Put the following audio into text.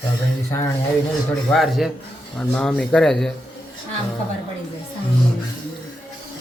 તો ભાઈ સાણી આવી નથી, થોડીક વાર છે, મારી મમ્મી કરે છે. આમ ખબર પડી જાય.